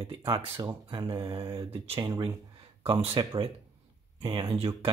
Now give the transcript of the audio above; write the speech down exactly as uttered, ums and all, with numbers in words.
The axle and uh, the chain ring come separate, and you can.